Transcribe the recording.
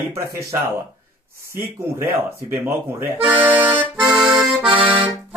Aí para fechar, ó, Si com Ré, ó, Si bemol com Ré.